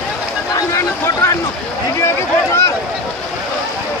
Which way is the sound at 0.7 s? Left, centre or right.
Left.